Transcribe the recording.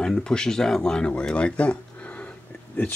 And it pushes that line away like that. It's